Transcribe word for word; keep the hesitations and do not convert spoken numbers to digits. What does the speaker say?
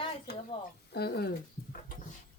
ได้เสือบอก เออเออ